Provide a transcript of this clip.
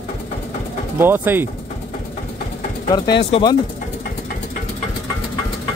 बहुत सही। करते हैं इसको बंद।